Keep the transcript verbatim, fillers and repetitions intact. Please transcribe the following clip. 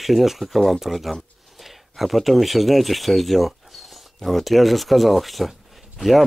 Еще несколько вам продам. А потом еще знаете, что я сделал? Вот, я же сказал, что я